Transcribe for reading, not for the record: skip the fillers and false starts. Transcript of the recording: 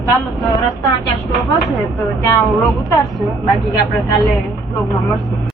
ચાલો તો રસ્તામાં ક્યાં સ્ટોપ હશે તો ત્યાં વ્લોગ ઉતારશું, બાકી આપણે કાલે વ્લોગમાં મળશું.